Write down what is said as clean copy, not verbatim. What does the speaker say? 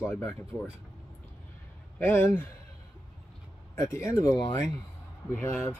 Slide back and forth. And at the end of the line, we have